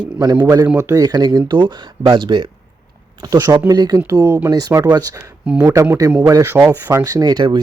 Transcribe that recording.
মানে মোবাইলের মতোই এখানে কিন্তু বাজবে। তো সব মিলিয়ে কিন্তু মানে স্মার্ট ওয়াচ মোটামুটি মোবাইলের সব ফাংশনে এটার।